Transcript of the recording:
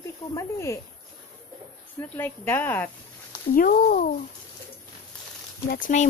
Ko mali. It's not like that. You. That's my